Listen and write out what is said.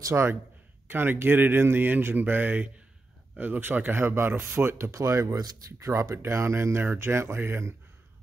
So I kind of get it in the engine bay. It looks like I have about a foot to play with to drop it down in there gently, and